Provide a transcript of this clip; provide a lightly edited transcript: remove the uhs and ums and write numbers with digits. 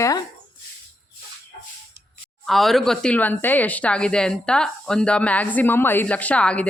ಅವ್ರಿಗೆ ಗೊತ್ತಿಲ್ವಂತೆ ಎಷ್ಟಾಗಿದೆ ಅಂತ. ಒಂದು ಮ್ಯಾಕ್ಸಿಮಮ್ 5 ಲಕ್ಷ ಆಗಿದೆ.